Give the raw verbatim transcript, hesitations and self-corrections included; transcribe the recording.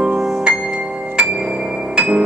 (no speech)